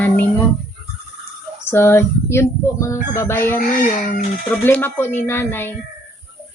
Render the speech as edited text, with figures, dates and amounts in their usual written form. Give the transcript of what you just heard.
Nimo. So, yun po mga kababayan, no, yung problema po ni nanay.